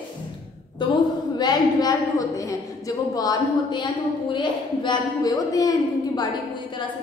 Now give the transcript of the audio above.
तो वो well developed होते हैं। जब वो बॉर्न होते हैं तो वो पूरे डेवलप हुए होते हैं, उनकी बॉडी पूरी तरह से।